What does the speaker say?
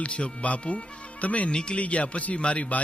થયો, બાપુ તમે નીકળી ગયા પછી મારી બાઈ.